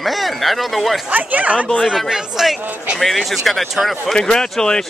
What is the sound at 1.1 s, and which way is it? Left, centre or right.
Speech, right.